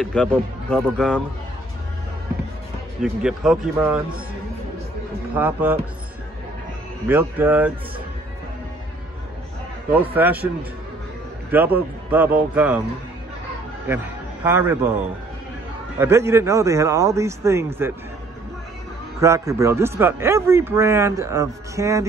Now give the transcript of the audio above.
Bubble gum. You can get Pokemons and pop-ups, Milk Duds, old-fashioned double bubble gum, and Haribo. I bet you didn't know they had all these things at Cracker Barrel. Just about every brand of candy.